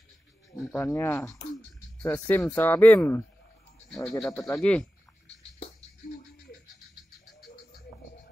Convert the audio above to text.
Umpannya sesim salabim. Aja dapat lagi.